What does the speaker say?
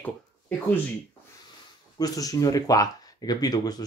Ecco, è così. Questo signore qua, hai capito? Questo